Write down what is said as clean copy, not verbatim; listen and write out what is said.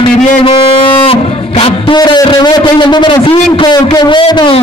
Diego. Captura de rebote y el número 5, qué bueno.